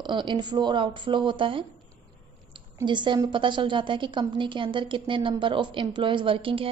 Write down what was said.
Inflow और outflow होता है, जिससे हमें पता चल जाता है कि कंपनी के अंदर कितने number of employees working है।